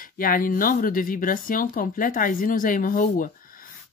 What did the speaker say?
يعني ال nombre de vibrations complètes عايزينه زي ما هو.